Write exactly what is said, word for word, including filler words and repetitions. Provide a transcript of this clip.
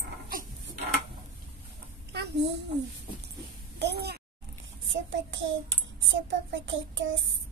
Mommy. Then super potato, super potatoes.